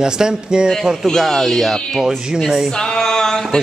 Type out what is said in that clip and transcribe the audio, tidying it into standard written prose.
Następnie Portugalia po zimnej.